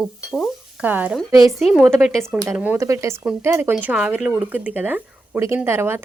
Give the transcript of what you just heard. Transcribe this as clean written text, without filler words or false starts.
ఉప్పు, కారం వేసి మూత పెట్టేసుకుంటాను. మూత పెట్టేసుకుంటే అది కొంచెం ఆవిరిలో ఉడుకుద్ది కదా. ఉడికిన తర్వాత.